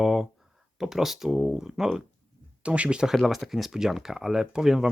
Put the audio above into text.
Po prostu, no, to musi być trochę dla Was taka niespodzianka, ale powiem Wam,